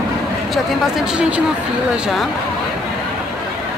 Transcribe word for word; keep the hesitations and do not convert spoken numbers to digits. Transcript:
Já tem bastante gente na fila já.